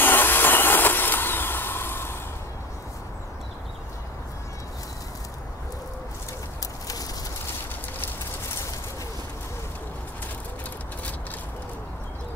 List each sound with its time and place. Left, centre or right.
0.0 s vehicle: left